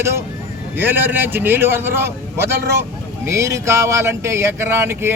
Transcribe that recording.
ఏలేరు నుంచి నీళ్లు వదలరు. నీరు కావాలంటే ఎకరానికి